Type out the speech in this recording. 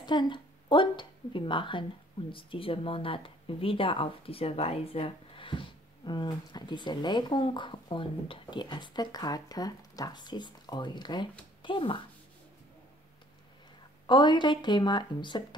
Und wir machen uns diesen Monat wieder auf diese Weise diese Legung und die erste Karte, das ist eure Thema. Eure Thema im September.